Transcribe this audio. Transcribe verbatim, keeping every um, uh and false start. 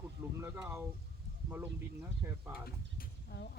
ขุดหลุมแล้วก็เอามาลงดินนะแคป่านะ เอา